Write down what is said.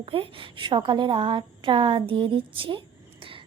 সকালের আহারটা দিয়ে দিচ্ছি।